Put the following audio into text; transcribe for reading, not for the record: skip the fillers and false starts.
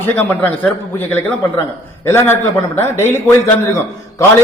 அபிஷேகம் பண்றாங்க, சிறப்பு பூஜைகளுக்கெல்லாம் பண்றாங்க. எல்லா நாட்களும் பண்ண மாட்டாங்க. டெய்லி கோயில் திறந்திருக்கும். காலையில்.